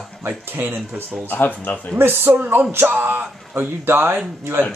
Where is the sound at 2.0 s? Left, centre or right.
Right.